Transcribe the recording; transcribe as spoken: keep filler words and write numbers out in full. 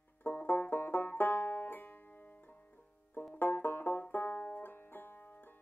(no speech)